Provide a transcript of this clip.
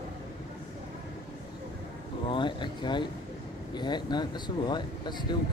Right, okay. Yeah, no, that's all right. That's still